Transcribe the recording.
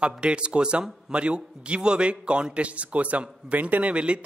Updates కోసం మరియు give away contests కోసం వెంటనే వెళ్ళి.